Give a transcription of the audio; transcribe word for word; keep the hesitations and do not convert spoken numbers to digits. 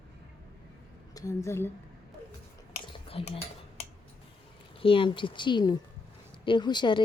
छान झालं. चला खाली आता. ही आमची चीनू लय हुशार आहे.